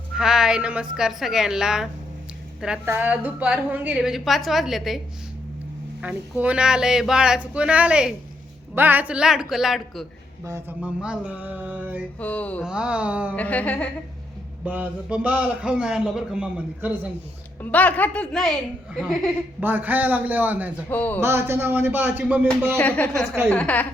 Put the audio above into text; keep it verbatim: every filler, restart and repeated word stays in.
हाय, नमस्कार सगळ्यांना. तर आता दुपार होऊन गेले, म्हणजे पाच वाजले ते. आणि कोण आलंय? बाळाचं कोण आलंय? बाळाचं लाडकं लाडकं. बाळाचा मामा आलाय. हो. हा. बाळाचा पण बाळाला खाऊ नाही आणला बरं का मामाने, खरं सांगतो. बाळ खातच नाही. हा. बाळ खायला लागल्या आणायचा. हो. बाळाच्या नावाने बाळाची मम्मी आणि बाळाचा पप्पाच खाईल.